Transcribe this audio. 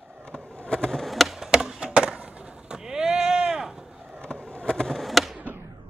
Yeah!